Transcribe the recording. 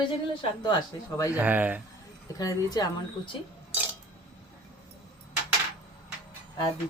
ভেজে নিলে স্বাদ তো আসে, সবাই জানে। হ্যাঁ। এখানে দিয়েছি আমন্ড কুচি, আর।